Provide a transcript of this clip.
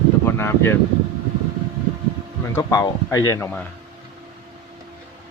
แต่พอน้ำเย็น มันก็เป่าไอเย็นออกมา